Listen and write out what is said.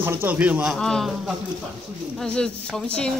好的照片吗？啊，那这个展示用的。那是重新。